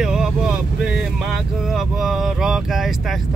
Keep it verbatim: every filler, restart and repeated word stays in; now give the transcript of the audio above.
हो अब पुरै माघ अब रहका यस्ता यस्ता।